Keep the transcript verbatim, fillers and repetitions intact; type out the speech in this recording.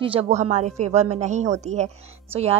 जब वो हमारे फेवर में नहीं होती है। सो यार।